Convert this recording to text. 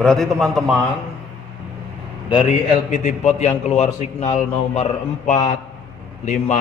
Berarti teman-teman, dari LPT pot yang keluar signal nomor 4, 5,